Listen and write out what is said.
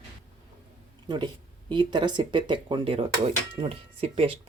ನೋಡಿ, ಈ ಥರ ಸಿಪ್ಪೆ ತೆಕ್ಕೊಂಡಿರೋದು. ನೋಡಿ, ಸಿಪ್ಪೆ ಎಷ್ಟು.